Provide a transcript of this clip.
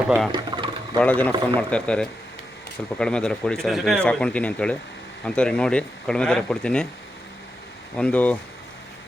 ಸ್ವಲ್ಪ ಭಾಳ ಜನ ಫೋನ್ ಮಾಡ್ತಾ ಇರ್ತಾರೆ, ಸ್ವಲ್ಪ ಕಡಿಮೆ ದರ ಕೊಡಿ ಸರ್ ಅಂತೇಳಿ, ಸಾಕೊಳ್ತೀನಿ ಅಂತೇಳಿ. ಅಂಥವ್ರಿಗೆ ನೋಡಿ ಕಡಿಮೆ ದರ ಕೊಡ್ತೀನಿ. ಒಂದು.